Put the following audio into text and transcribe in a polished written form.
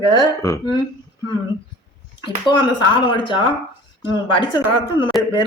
இப்போ அந்த சாதம் வடிச்சா வடிச்ச சாதத்தை இந்த மாதிரி.